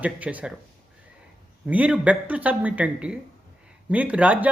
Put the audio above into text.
Reject చేశారు. మీరు beg to submit అంటే మీకు.